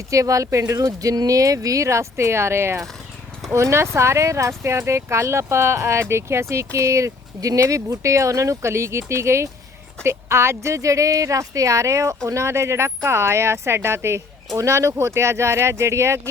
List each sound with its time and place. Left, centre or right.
0.1 s speech: right